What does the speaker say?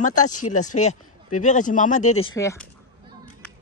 མ་ལྟ་ཆི་ལ་སྤེ། བེ་བེ་ག་ཅི་མ་མ་དེ་དེ་སྤེ།